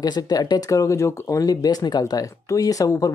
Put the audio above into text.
कह सकते हैं अटैच करोगे जो ओनली बेस निकालता है, तो ये सबवूफर।